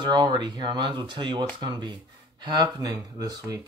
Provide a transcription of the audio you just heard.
Are already here, I might as well tell you what's going to be happening this week.